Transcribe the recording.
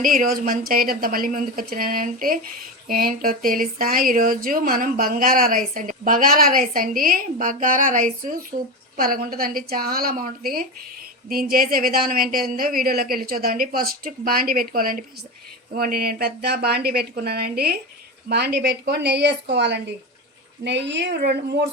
ఈరోజు మంచి ఐటెంతో మళ్ళీ ముందుకు వచ్చినానంటే ఏంటో తెలుసా? ఈరోజు మనం బంగారా రైస్ అండి, బగారా రైస్ అండి. బగారా రైస్ సూపర్గా ఉంటుందండి, చాలా బాగుంటుంది. దీన్ని చేసే విధానం ఏంటో వీడియోలోకి వెళ్ళి చూద్దామండి. ఫస్ట్ బాండి పెట్టుకోవాలండి. ఇదిగోండి, నేను పెద్ద బాండి పెట్టుకున్నానండి. బాండి పెట్టుకొని నెయ్యి వేసుకోవాలండి. నెయ్యి 2-3.